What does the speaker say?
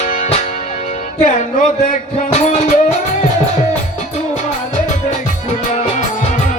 কেন দেখা হলো রে তোমারে দেখলাম।